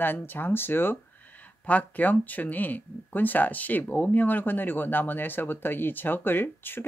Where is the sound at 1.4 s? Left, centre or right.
Left.